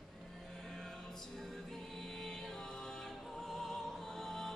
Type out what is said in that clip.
Hail to thee, our home.